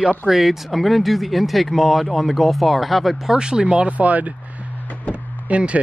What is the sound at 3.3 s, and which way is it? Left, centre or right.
Speech, centre.